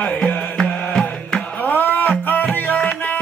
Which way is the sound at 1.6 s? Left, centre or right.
Left.